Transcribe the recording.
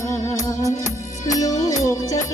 ลูกจะ